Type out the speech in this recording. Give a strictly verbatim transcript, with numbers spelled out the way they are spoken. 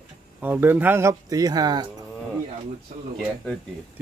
ออกเดินทางครับตีห้า มีอาวุธสโล แกะเออตี